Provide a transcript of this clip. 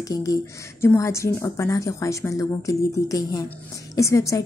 सकेंगे, जो मुहाजिरीन और पनाह के ख्वाहिशमंद लोगों के लिए दी गई हैं। इस वेबसाइट।